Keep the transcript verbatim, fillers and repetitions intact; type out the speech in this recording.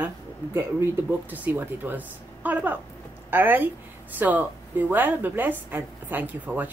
Get read the book to see what it was all about. Alrighty, so be well, be blessed, and thank you for watching.